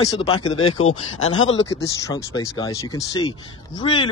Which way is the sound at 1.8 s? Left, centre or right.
Centre.